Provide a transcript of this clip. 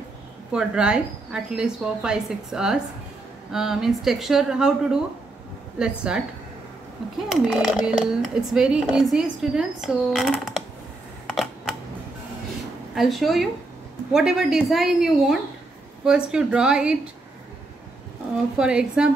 For dry at least for 5-6 hours. Means texture, how to do? Let's start. Okay, we will, it's very easy students, so I'll show you whatever design you want. First you draw it. For example,